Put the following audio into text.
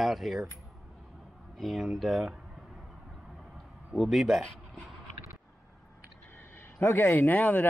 Out here, and we'll be back. Okay, now that